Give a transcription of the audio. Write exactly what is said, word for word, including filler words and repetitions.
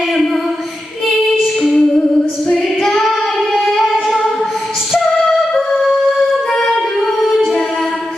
Нічку спитаємо, що вона людям.